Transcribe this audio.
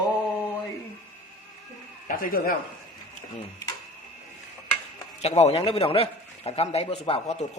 ย จัดใส่เครื่องแล้ว จักเว้าหยังเด้อพี่น้องเด้อ คันคำใดบ่สุภาพขอโทษ